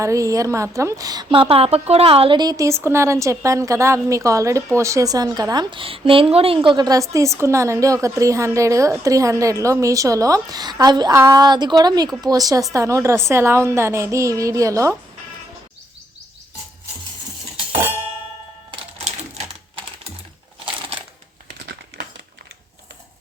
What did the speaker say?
ఈ ఇయర్ మాత్రం. మా పాపకు కూడా ఆల్రెడీ తీసుకున్నారని చెప్పాను కదా, అవి మీకు ఆల్రెడీ పోస్ట్ చేశాను కదా. నేను కూడా ఇంకొక డ్రెస్ తీసుకున్నానండి ఒక 300లో మీషోలో. అది కూడా మీకు పోస్ట్ చేస్తాను, డ్రెస్ ఎలా ఉందనేది ఈ వీడియోలో.